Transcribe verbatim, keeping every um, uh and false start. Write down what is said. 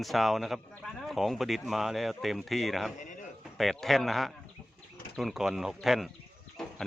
ซาวนะครับ ของประดิษฐ์มาแล้วเต็มที่นะครับ แปดแท่นนะฮะ รุ่นก่อนหกแท่น